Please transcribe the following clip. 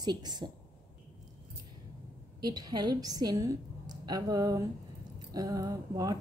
6. It helps in our water.